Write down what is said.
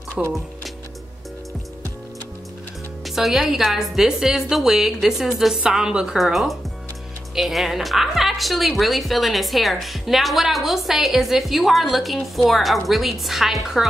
Cool. So yeah, you guys, this is the wig. This is the Sambacurl. And I'm actually really feeling this hair. Now, what I will say is if you are looking for a really tight curl